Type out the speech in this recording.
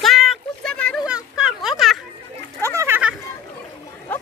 Ka kusa maru kam oka. Oka.